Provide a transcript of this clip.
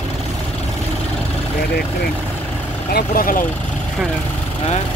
Very excellent. তারা পুরা খেলাও। হ্যাঁ।